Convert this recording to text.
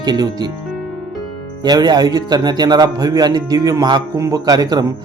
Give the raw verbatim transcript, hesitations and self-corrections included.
केली होती. यावेळी आयोजित करण्यात येणारा भव्य आणि दिव्य महाकुंभ कार्यक्रम.